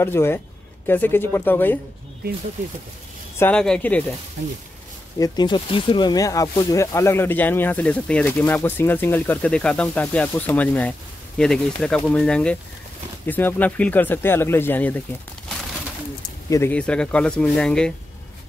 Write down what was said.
जो है कैसे केजी पड़ता होगा ये? 330 रुपये। सारा का एक ही रेट है? हाँ जी। ये 330 रुपये में आपको जो है अलग अलग डिजाइन में यहाँ से ले सकते हैं। ये देखिए मैं आपको सिंगल सिंगल करके दिखाता हूँ ताकि आपको समझ में आए। ये देखिए इस तरह का आपको मिल जाएंगे, इसमें अपना फील कर सकते हैं अलग अलग डिजाइन। ये देखिए इस तरह का कलर्स मिल जाएंगे।